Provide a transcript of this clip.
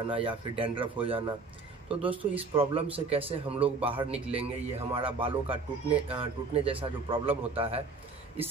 या फिर डैंड्रफ हो जाना। तो दोस्तों इस प्रॉब्लम से कैसे हम लोग बाहर निकलेंगे, ये हमारा बालों का टूटने जैसा जो प्रॉब्लम होता है, इस।